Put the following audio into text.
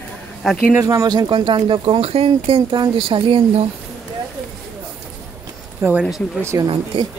Aquí nos vamos encontrando con gente entrando y saliendo. Pero bueno, es impresionante.